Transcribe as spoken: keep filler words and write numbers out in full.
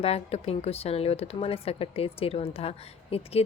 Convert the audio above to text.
Back to Pinku's channel. ಇವತ್ತು ತುಂಬಾ ಸಖತ್ ಟೇಸ್ಟ್ ಇರುವಂತಹ ಇತ್ಕಿ.